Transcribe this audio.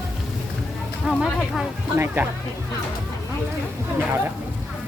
เอาไหมผัดไทย ไม่จ้ะ ไม่เอาแล้ว